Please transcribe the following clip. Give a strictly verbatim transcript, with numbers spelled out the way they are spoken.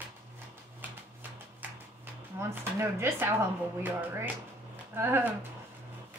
Wants to know just how humble we are, right? Uh,